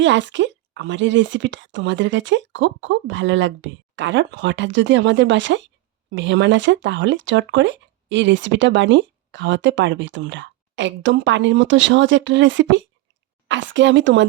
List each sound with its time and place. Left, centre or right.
0.0 s speech: right